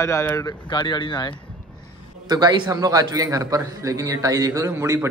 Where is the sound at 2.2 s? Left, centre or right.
Centre.